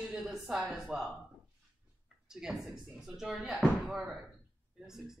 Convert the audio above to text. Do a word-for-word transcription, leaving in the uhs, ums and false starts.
To this side as well to get sixteen. So Jordan, yes, you are right. It is sixteen.